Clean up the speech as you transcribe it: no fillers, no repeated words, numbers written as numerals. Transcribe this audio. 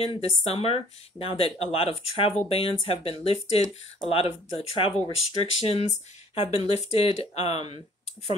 This summer, now that a lot of travel bans have been lifted, a lot of the travel restrictions have been lifted from